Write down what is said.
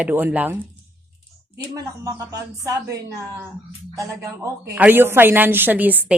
Doon lang? Di man ako makapagsabi na talagang okay. Are you financially stable?